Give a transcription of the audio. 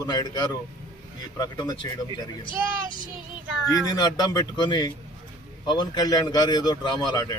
నాయుడు గారు ఈ ప్రకటన చేయడం జరిగింది. దీనిని అడ్డం పెట్టుకొని పవన్ కళ్యాణ్ గారు ఏదో డ్రామాలు ఆడాడు.